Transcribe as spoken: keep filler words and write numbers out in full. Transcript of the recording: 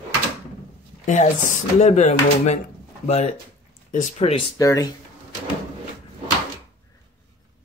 It has a little bit of movement, but it's pretty sturdy.